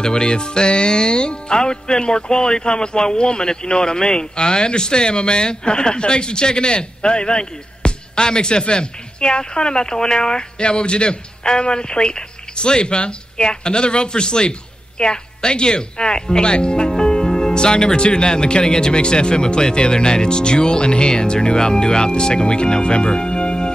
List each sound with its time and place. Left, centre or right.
0.0 s speech: left